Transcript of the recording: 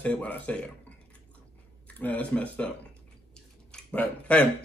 Said what I said. Yeah, that's messed up. But hey.